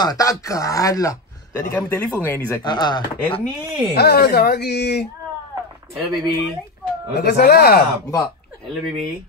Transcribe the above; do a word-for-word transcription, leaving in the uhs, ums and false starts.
Takkanlah. Jadi kami telefon dengan Ernie Zakri. Ah, ah. Ernie. Ah, selamat pagi. Hello baby. Waalaikumsalam. Nampak? Hello baby.